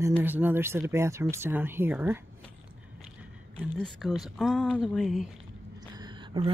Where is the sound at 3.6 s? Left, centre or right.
Centre.